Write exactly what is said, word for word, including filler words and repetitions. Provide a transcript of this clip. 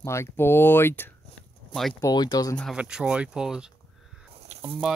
Mike Boyd. Mike Boyd doesn't have a tripod.